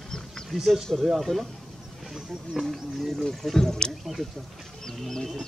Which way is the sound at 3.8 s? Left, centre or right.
Left.